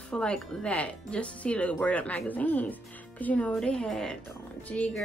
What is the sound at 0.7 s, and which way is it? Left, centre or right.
Speech, left.